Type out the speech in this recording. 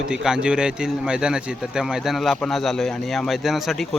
होती कांजिवरा येथील मैदानाची, तर त्या मैदानाला आपण आज आलो आहे आणि या मैदानासाठी.